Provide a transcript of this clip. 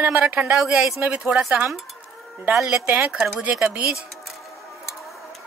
हमारा ठंडा हो गया, इसमें भी थोड़ा सा हम डाल लेते हैं खरबूजे का बीज।